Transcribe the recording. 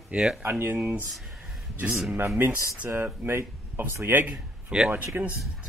Yeah. Onions, just some minced meat, obviously egg for my chickens.